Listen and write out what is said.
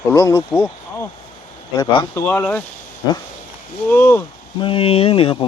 เขาล่วงลูกปู เอา อะไรปะ ตัวเลย ฮะ โอ้ ไม่นี่ครับผม